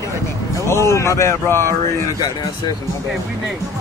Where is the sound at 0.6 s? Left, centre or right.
Left.